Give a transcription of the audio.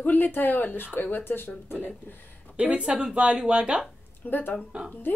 ሁሌ ታየዋለሽ፣ ቆይ ወጥተሽ ነው የምትለኝ። የቤተሰብን value ዋጋ በጣም እንዴ።